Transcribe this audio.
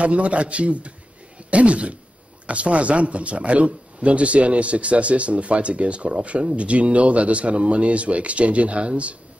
Have not achieved anything, as far as I'm concerned. Don't you see any successes in the fight against corruption? Did you know that those kind of monies were exchanging hands?